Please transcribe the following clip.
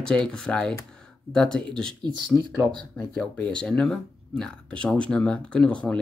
Tekenvrij dat er dus iets niet klopt met jouw BSN-nummer. Nou, persoonsnummer kunnen we gewoon.